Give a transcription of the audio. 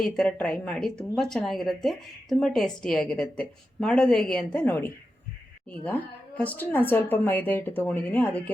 ಈ ಥರ ಟ್ರೈ ಮಾಡಿ, ತುಂಬ ಚೆನ್ನಾಗಿರುತ್ತೆ, ತುಂಬ ಟೇಸ್ಟಿಯಾಗಿರುತ್ತೆ. ಮಾಡೋದು ಹೇಗೆ ಅಂತ ನೋಡಿ. ಈಗ ಫಸ್ಟು ನಾನು ಸ್ವಲ್ಪ ಮೈದಾ ಹಿಟ್ಟು ತೊಗೊಂಡಿದ್ದೀನಿ. ಅದಕ್ಕೆ.